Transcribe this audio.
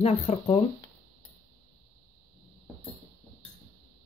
هنا الخرقوم.